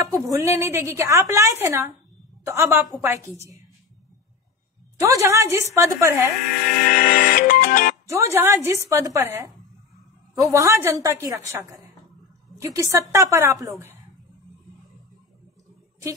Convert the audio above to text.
आपको भूलने नहीं देगी कि आप लाए थे ना, तो अब आप उपाय कीजिए। जो जहां जिस पद पर है, जो जहां जिस पद पर है, वो वहां जनता की रक्षा करे, क्योंकि सत्ता पर आप लोग हैं। ठीक।